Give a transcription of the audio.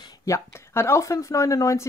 Ja, hat auch 5,99.